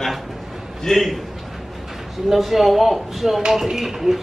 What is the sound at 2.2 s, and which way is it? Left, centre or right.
Speech, centre.